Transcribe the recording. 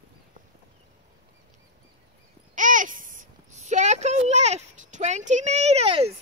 S, circle left, 20 metres.